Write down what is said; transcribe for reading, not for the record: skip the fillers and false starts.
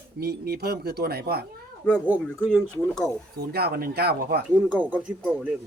มีเพิ่มคือตัวไหนพ่อ เมื่อผมนี่คือยัง09 09กับ19ป่ะพ่อ 09กับ19เลข